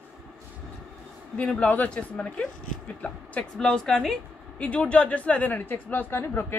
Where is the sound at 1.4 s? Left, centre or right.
Left.